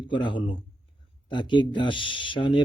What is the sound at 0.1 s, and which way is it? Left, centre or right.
Speech, left.